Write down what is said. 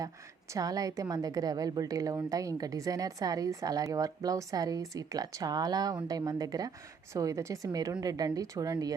చాలా అయితే మన దగ్గర అవైలబిలిటీలో ఉంటాయి. ఇంకా డిజైనర్ శారీస్, అలాగే వర్క్ బ్లౌజ్ శారీస్, ఇట్లా చాలా ఉంటాయి మన దగ్గర. సో ఇది వచ్చేసి మెరూన్ రెడ్ అండి. చూడండి.